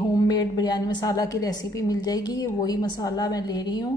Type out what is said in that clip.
Homemade biryani मसाला की recipe मिल जाएगी, वही मसाला मैं ले रही हूँ।